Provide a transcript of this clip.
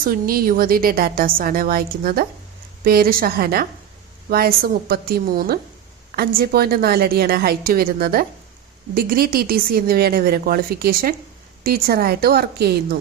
സുന്നി യുവതിയുടെ ഡാറ്റാസാണ് വായിക്കുന്നത്. പേര് ഷഹന, വയസ്സ് 33, 5.4 അടിയാണ് ഹൈറ്റ് വരുന്നത്. ഡിഗ്രി, TTC എന്നിവയാണ് ഇവരെ ക്വാളിഫിക്കേഷൻ. ടീച്ചറായിട്ട് വർക്ക് ചെയ്യുന്നു.